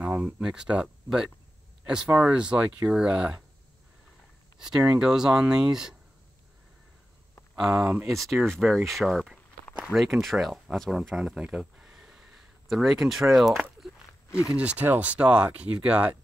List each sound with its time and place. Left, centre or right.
0.2 s speech: centre
4.6 s speech: centre
7.5 s speech: centre
11.4 s a sound: centre
14.4 s speech: centre